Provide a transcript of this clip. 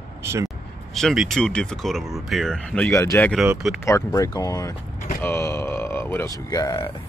Shouldn't be too difficult of a repair. I know you got to jack it up, put the parking brake on. What else we got?